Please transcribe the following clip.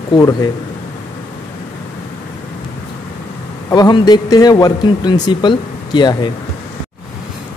Core है। अब हम देखते हैं वर्किंग प्रिंसिपल क्या है।